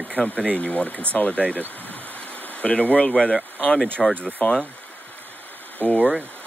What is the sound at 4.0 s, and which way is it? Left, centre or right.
Speech, centre.